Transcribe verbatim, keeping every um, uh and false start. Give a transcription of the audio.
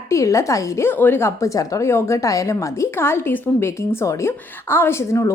കട്ടിയുള്ള തൈര് ഒരു കപ്പ് ചേർത്തോളൂ, യോഗട്ട് ആയാലും മതി. കാൽ ടീസ്പൂൺ ബേക്കിംഗ് സോഡയും ആവശ്യത്തിനുള്ള.